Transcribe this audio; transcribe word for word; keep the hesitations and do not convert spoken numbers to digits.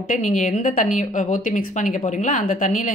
நீங்கள் எந்த தண்ணி ஊற்றி மிக்ஸ் பண்ணிக்க போகிறீங்களோ அந்த தண்ணியில்.